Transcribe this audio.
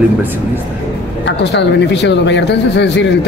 Inversionista. A costa del beneficio de los vallartenses, es decir,